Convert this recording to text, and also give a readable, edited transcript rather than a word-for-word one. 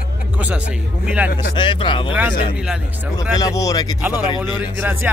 Cosa sei? Un milanista. Bravo, un grande esatto. Milanista. Uno che lavora e che ti fa per il Allora voglio Milan, ringraziare.